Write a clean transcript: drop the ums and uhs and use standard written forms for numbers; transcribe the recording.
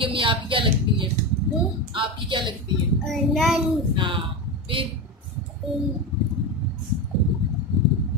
अम्मी आपकी क्या लगती है? आपकी क्या लगती है? नानी। हाँ, फिर?